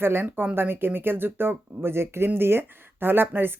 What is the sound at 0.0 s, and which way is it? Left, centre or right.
Speech, right.